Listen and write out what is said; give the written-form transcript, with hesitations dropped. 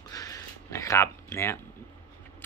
นะครับเนี่ย